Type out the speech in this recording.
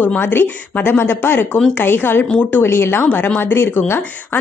ஒரு மாதிரி மதமதப்பாக இருக்கும், கைகால் மூட்டு வலியெல்லாம் வர மாதிரி இருக்குங்க.